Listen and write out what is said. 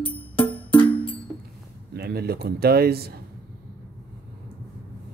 نعمل له quantize.